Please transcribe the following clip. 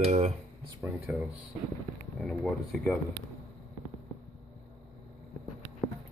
The springtails and the water together.